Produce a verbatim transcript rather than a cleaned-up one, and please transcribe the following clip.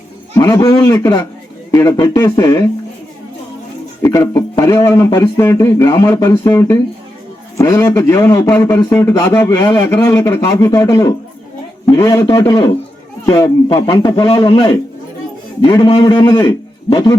మన భూముల్ని ఇక్కడ ఇక్కడ పెట్టేస్తే ఇక్కడ ప- పర్యావరణం పరిస్థితి ఏంటి? గ్రామాల పరిస్థితి ఏమిటి? ప్రజల యొక్క జీవన ఉపాధి పరిస్థితి ఏమిటి? దాదాపు వేల ఎకరాలు ఇక్కడ కాఫీ తోటలు, మిరియాల తోటలు, చ- ప- పంట పొలాలు ఉన్నాయి. జీడి మామిడి ఉన్నది. బతుకు.